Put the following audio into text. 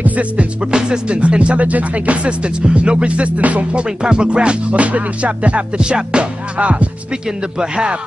Existence with persistence, intelligence and consistence. No resistance on pouring paragraph or splitting chapter after chapter. I speak in the behalf.